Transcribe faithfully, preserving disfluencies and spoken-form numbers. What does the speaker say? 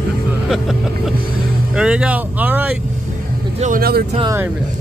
There you go. All right. Until another time.